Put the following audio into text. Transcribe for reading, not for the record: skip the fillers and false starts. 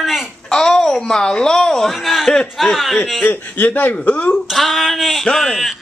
Oh my Lord! Tony. Your name who? Tony. Tony.